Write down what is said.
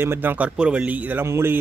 அதே மாதிரி தான் கற்பூரவள்ளி, இதெல்லாம் மூலிகை.